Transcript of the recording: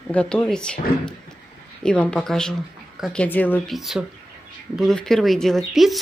Готовить. И вам покажу, как я делаю пиццу. Буду впервые делать пиццу.